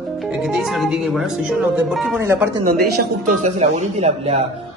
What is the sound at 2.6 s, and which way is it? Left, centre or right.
Speech, right.